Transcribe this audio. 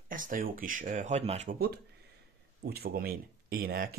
Ezt a jó kis hagymás babot úgy fogom én.